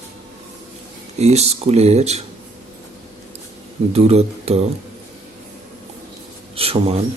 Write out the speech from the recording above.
স্কুলের দূরত্ব সমান।